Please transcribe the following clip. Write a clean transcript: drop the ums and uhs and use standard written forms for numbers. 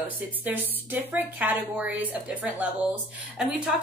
There's different categories of different levels, and we've talked